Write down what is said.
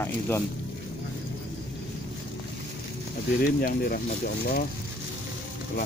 Idon. Hadirin yang dirahmati Allah, telah